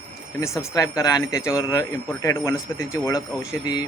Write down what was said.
तुम्ही सबस्क्राईब करा आणि त्याच्यावर इम्पोर्टेड वनस्पतींची ओळख, औषधी.